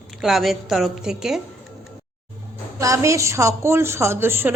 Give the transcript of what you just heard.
ক্লাবের তরফ থেকে। ক্লাবের সকল সদস্যরা।